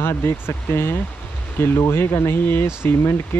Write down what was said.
यहाँ देख सकते हैं कि लोहे का नहीं, ये सीमेंट के।